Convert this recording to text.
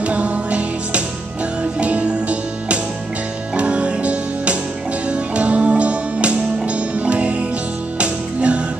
Always love you. I will always love.